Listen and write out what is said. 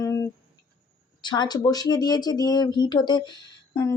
ছাঁচ বসিয়ে দিয়েছি, দিয়ে হিট হতে।